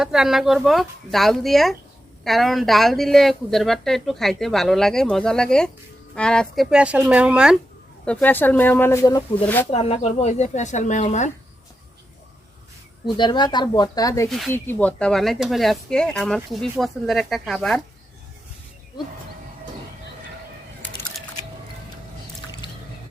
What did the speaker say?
রান্না করব ডাল দিয়ে, কারণ ডাল দিলে খুদের ভাতটা একটু খাইতে ভালো লাগে, মজা লাগে। আর আজকে স্পেশাল মেহমান, তো স্পেশাল মেহমানের জন্য খুদের ভাত রান্না করব। ওই যে স্পেশাল মেহমান, খুদের ভাত আর ভর্তা। দেখি কি কি ভর্তা বানাইতে পারি আজকে। আমার খুবই পছন্দের একটা খাবার।